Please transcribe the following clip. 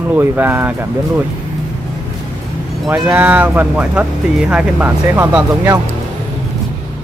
Lùi và cảm biến lùi. Ngoài ra phần ngoại thất thì hai phiên bản sẽ hoàn toàn giống nhau.